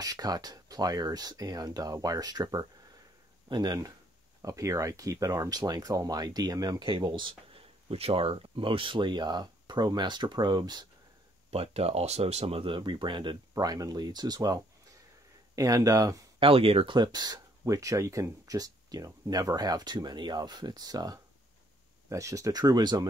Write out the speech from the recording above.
Cut pliers and wire stripper. And then up here I keep at arm's length all my DMM cables, which are mostly ProMaster probes, but also some of the rebranded Brymen leads as well. And alligator clips, which you can just, you know, never have too many of. It's that's just a truism.